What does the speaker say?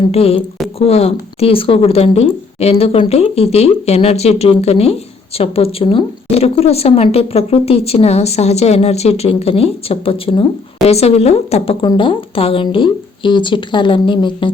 అంటే ఎక్కువ తీసుకోకూడదండి, ఎందుకంటే ఇది ఎనర్జీ డ్రింక్ అని చెప్పొచ్చును. చెరుకు రసం అంటే ప్రకృతి ఇచ్చిన సహజ ఎనర్జీ డ్రింక్ అని చెప్పొచ్చును. వేసవిలో తప్పకుండా తాగండి. ఈ చిట్కాలన్నీ మీకు.